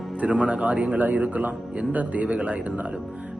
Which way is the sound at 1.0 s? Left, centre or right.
Right.